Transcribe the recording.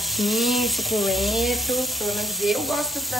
Sim, suculento. Pelo menos eu gosto do frango.